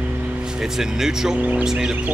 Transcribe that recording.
It's in neutral. It's neither pull.